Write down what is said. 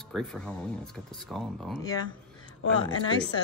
It's great for Halloween. It's got the skull and bone. Yeah. Well, and I said.